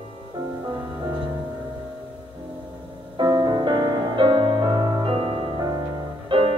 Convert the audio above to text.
(no speech)